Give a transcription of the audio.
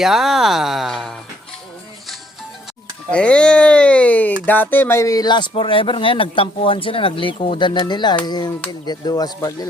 Yeah. Eh, dati may last forever, ngayon nagtampuhan sila, naglikudan na nila yung till death do us part nila.